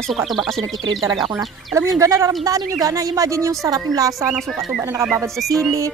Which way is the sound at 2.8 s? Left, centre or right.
Right.